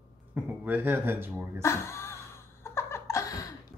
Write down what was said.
왜 해야 되는지 모르겠어.